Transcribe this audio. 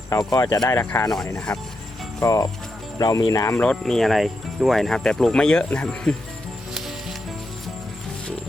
เราก็จะได้ราคาหน่อยนะครับ ก็ เรามีน้ำรดมีอะไรด้วยนะครับ แต่ปลูกไม่เยอะนะครับ